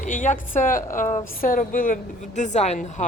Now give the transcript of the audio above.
І як це все робили в дизайн.